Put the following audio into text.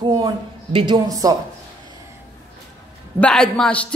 تكون بدون صوت. بعد ما.